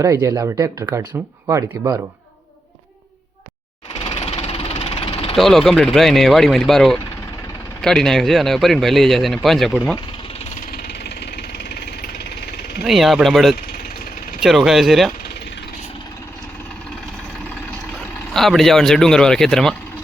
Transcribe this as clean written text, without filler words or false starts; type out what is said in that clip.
ભરાઈ જાય એટલે આપણે ટ્રેક્ટર કાઢશું વાડીથી બારો. તો ઓલો કમ્પ્લીટ ભરાઈને વાડીમાંથી બારો કાઢી નાખ્યો છે અને પરિણભાઈ લઈ જાય છે એને પાંજરાપોળમાં. અહીંયા આપણે બળદ ચરો ખાય છે રહ્યા. આપણે જવાનું છે ડુંગરવાળા ખેતરમાં.